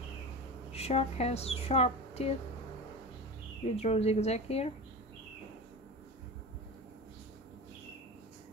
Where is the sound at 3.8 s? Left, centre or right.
Left.